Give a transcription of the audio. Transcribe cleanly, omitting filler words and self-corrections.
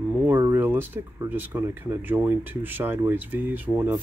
More realistic, we're just going to kind of join two sideways V's, one of